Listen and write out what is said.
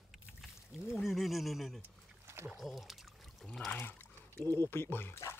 អូនេះនេះនេះនេះនេះដោះកទំណៃអូ2 3។